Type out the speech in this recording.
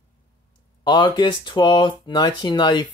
August 12th, 1994.